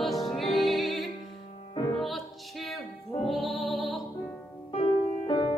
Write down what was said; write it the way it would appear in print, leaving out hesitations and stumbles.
Скажи, отчего?